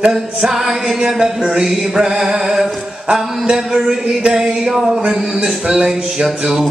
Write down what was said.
The time, your every breath, and every day you're in this place, you do.